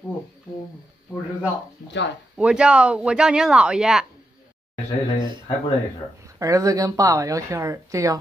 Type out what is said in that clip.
不知道。你叫。我叫您姥爷。谁谁还不认识？儿子跟爸爸聊天，这叫。